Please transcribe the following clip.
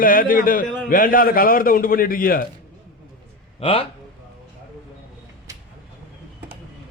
ஏத்திக்கிட்டு வேண்டாத கலவரத்தை உண்டு பண்ணிட்டு இருக்கிய. ஆ?